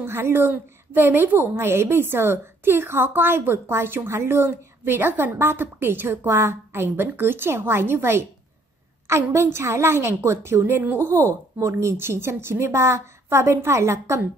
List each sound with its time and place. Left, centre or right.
0.0 s a woman's voice: right
11.2 s a woman's voice: right